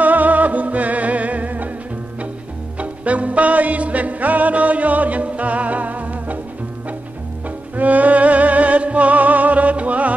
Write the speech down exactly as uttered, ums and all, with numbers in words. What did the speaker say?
Mujer de un país lejano y oriental, es por tu.